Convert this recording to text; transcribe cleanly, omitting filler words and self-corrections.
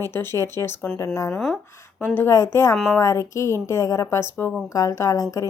మీతో షేర్ చేసుకుంటున్నాను. ముందుగా అయితే అమ్మవారికి ఇంటి దగ్గర పసుపు కుంకాలతో.